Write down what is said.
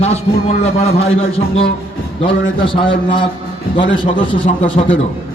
শাসপুর মোল্লাপাড়া ভাই ভাই সংঘ, দলনেতা সায়ন নাগ, দলের সদস্য সংখ্যা 17।